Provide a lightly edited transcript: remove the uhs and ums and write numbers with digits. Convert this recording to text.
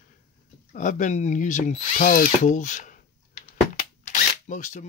I've been using power tools most of